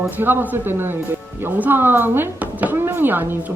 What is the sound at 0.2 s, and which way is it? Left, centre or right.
A woman's voice, right.